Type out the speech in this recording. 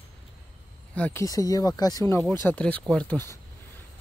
Aquí se lleva casi una bolsa 3/4.